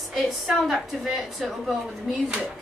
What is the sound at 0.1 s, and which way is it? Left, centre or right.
A woman's voice, centre.